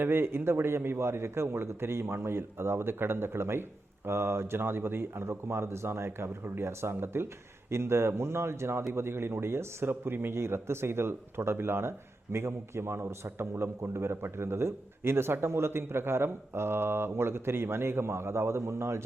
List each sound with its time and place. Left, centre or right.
0.0 s a man's voice: right